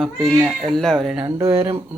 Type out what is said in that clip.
പിന്നെ എല്ലാവരും രണ്ടുപേരും.